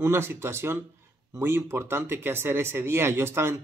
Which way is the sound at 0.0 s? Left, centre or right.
Right.